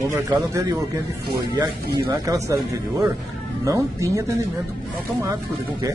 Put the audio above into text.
No mercado anterior que a gente foi e aqui naquela cidade anterior, não tinha atendimento automático de qualquer.